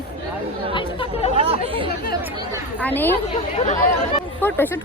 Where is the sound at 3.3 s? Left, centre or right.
Left.